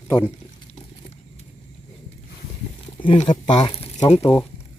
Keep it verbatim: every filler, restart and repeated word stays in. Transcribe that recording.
ต้น นี่ครับปลาสองตัว